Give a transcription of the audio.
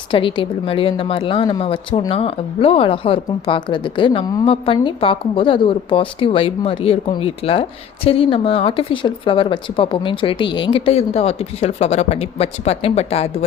Study table மேலேயோ இந்த மாதிரிலாம் நம்ம வச்சோம்னா எவ்வளோ அழகாக இருக்கும் பார்க்குறதுக்கு. நம்ம பண்ணி பார்க்கும்போது அது ஒரு பாசிட்டிவ் வைப் மாதிரியே இருக்கும் வீட்டில். சரி, நம்ம ஆர்டிஃபிஷியல் ஃப்ளவர் வச்சு பார்ப்போமேன்னு சொல்லிட்டு என்கிட்ட இருந்த ஆர்டிஃபிஷியல் ஃப்ளவரை பண்ணி வச்சு பார்த்தேன். பட் அது